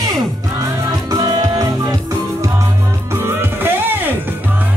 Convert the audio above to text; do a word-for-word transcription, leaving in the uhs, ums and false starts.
Hey.